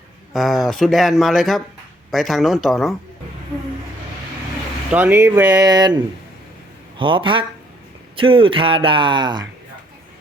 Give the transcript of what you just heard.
สุแดนมาเลยครับ ไปทางโน้นต่อเนาะ ตอนนี้เวร หอพัก ชื่อธาดา